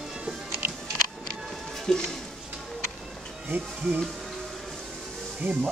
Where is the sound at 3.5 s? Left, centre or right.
Right.